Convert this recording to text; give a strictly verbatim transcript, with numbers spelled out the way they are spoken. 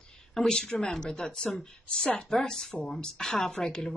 And we should remember that some set verse forms have regular.